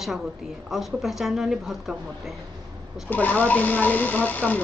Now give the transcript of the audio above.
होती है और उसको पहचानने वाले बहुत कम होते हैं, उसको बढ़ावा देने वाले भी बहुत कम।